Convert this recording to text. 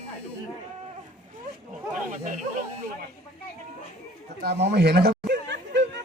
ตามองไม่เห็นนะครับ